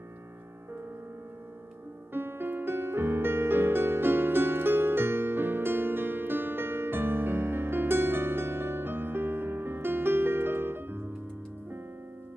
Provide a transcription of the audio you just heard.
(no speech)